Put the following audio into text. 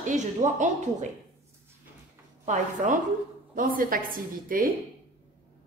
Et je dois entourer. Par exemple, dans cette activité,